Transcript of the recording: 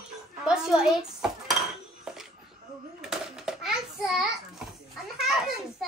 What's your age? Answer. I'm having.